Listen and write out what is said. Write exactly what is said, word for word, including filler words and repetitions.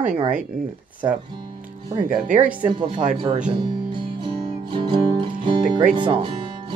Right, and so we're gonna go very simplified version. But great song.